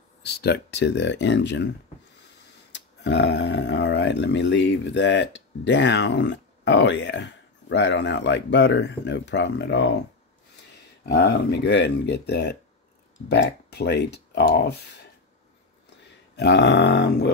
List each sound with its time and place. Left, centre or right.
0.2 s speech: left
2.7 s speech: left
11.1 s speech: left
16.3 s speech: left